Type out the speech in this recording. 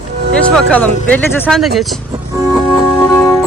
Geç bakalım. Bellece sen de geç.